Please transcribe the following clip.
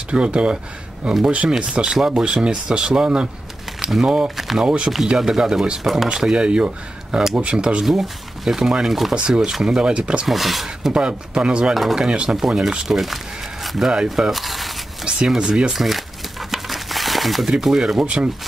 4-го, больше месяца шла она, но на ощупь я догадываюсь, потому что я ее, в общем-то, жду, эту маленькую посылочку. Ну, давайте просмотрим. Ну, по названию вы, конечно, поняли, что это. Да, это всем известный MP3 плеер. В общем,